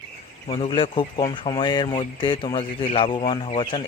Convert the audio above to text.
বন্ধুগুলো, খুব কম সময়ের মধ্যে তোমরা যদি লাভবান হওয়া চান।